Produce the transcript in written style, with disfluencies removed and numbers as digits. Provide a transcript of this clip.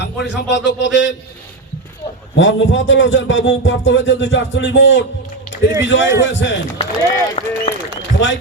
সাংগঠনিক সম্পাদক পদে মোহাম্মদ মোফাজ্জল হোসেন বাবু প্রাপ্ত হয়েছেন 248 ভোট, তিনি বিজয়ী হয়েছেন। সবাই।